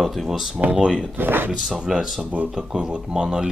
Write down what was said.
Его смолой, это представляет собой вот такой вот монолит.